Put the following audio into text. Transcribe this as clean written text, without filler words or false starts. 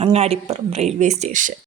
Angadipuram railway station.